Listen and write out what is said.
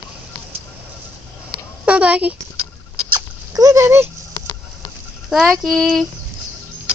Come on, Blackie. Come here, baby. Blackie.